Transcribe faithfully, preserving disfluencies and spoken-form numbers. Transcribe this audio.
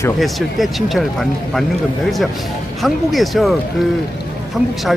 했을 때 칭찬을 받, 받는 겁니다. 그래서 한국에서 그 한국 사회.